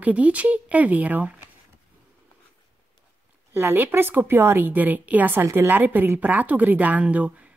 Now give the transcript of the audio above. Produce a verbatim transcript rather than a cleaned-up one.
Che dici è vero. La lepre scoppiò a ridere e a saltellare per il prato gridando.